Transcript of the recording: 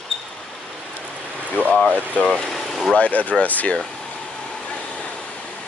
You are at the right address here.